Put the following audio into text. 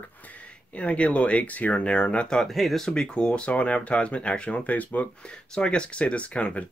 And I get a little aches here and there, and I thought, hey, this will be cool. Saw an advertisement actually on Facebook, so I guess I could say this is kind of a